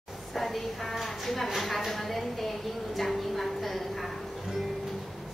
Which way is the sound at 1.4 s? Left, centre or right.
Centre.